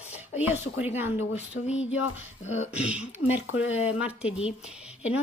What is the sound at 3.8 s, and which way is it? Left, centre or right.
Speech, centre.